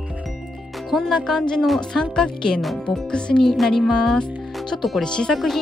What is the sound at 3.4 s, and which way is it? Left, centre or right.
Speech, centre.